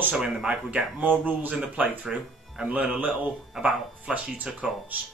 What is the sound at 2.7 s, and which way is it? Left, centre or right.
Speech, right.